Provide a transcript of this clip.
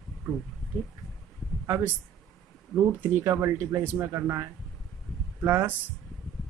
2, ठीक। अब इस √3 का मल्टीप्लाई इसमें करना है, प्लस।